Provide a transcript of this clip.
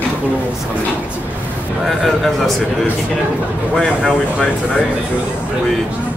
ところですかね。 As I said, there's the way and how we play today, we